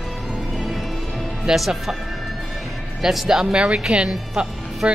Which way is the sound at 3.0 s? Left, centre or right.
Centre.